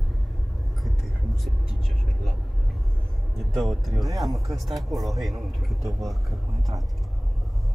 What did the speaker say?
Cât e? Nu se pice așa, la. E două, trei ori. Da, mă, că stai acolo, hei, înăuntru. Cât o vacă. Am intrat.